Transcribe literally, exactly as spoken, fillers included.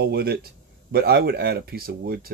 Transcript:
With it, but I would add a piece of wood to